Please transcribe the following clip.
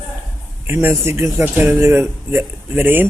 Hemen size gün saatlerini vereyim.